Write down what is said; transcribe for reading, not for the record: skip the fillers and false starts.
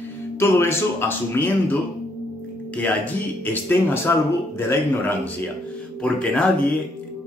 Todo eso asumiendo que allí estén a salvo de la ignorancia, porque nadie